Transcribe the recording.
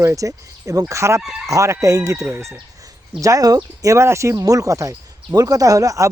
রয়েছে এবং খারাপ হওয়ার একটা ইঙ্গিত রয়েছে। যাই হোক, এবার আসি মূল কথায়। মূল কথা হলো